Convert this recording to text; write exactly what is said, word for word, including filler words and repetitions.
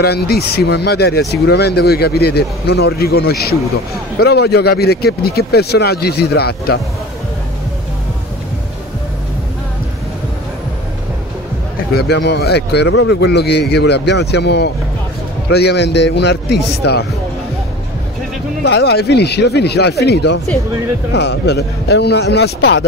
Grandissimo in materia, sicuramente voi capirete, non ho riconosciuto, però voglio capire che, di che personaggi si tratta. Ecco, abbiamo, ecco, era proprio quello che, che volevo. Abbiamo, siamo praticamente un artista. Vai, vai, finiscilo, finiscilo. Hai finito? Sì. Ah, bene. È una, una spada.